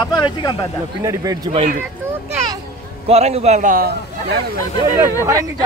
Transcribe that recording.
அப்பா வச்சுக்க. பின்னாடி போயிடுச்சு பயந்து. குரங்கு பாருடா. குரங்கு.